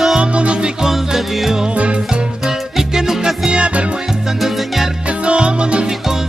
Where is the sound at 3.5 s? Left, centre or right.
Right.